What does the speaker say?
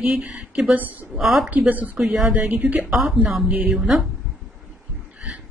कि बस आपकी बस उसको याद आएगी, क्योंकि आप नाम ले रहे हो ना।